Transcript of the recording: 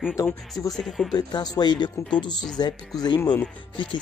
Então, se você quer completar a sua ilha com todos os épicos aí, mano, fique.